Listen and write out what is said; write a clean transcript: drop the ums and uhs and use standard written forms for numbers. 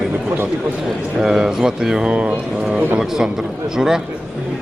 Депутат. Звати його Олександр Жура.